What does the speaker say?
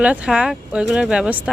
থাক, ওইগুলোর ব্যবস্থা।